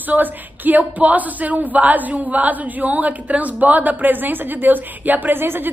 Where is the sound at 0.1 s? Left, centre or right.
Right.